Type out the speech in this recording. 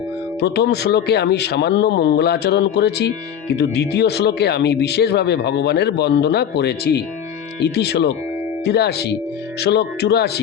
প্রথম শ্লোকে আমি সামান্য মঙ্গলাচরণ করেছি, কিন্তু দ্বিতীয় শ্লোকে আমি বিশেষভাবে ভগবানের বন্দনা করেছি। ইতি শ্লোক 83। শ্লোক 84।